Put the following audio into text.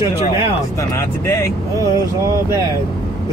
Shut her down. It's not today. Oh, it was all bad.